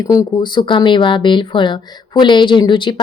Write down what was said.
कुंकू, सुकामेवा, बेलफळं, फुले, झेंडूची.